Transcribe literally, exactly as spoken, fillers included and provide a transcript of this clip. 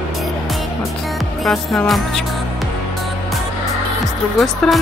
Вот красная лампочка. С другой стороны.